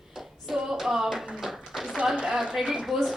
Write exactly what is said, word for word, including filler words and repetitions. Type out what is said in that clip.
So um, this all uh, credit goes.